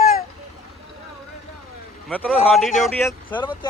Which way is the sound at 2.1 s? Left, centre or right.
Centre.